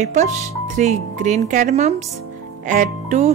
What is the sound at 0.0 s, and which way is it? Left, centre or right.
Speech, right.